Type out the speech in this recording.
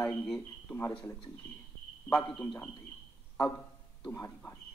आएंगे तुम्हारे सिलेक्शन के लिए। बाकी तुम जानते ही हो। अब तुम्हारी बारी।